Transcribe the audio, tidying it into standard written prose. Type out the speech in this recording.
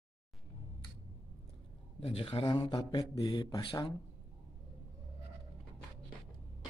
Dan sekarang tapet dipasang.